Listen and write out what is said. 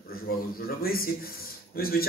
Проживали в Журавлисі. Ну і звичайно.